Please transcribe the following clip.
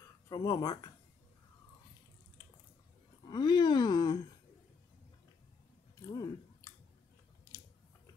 From Walmart. Mmm. Mmm.